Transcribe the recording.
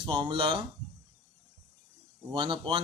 Formula 1 upon